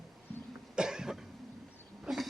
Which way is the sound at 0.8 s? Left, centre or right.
Centre.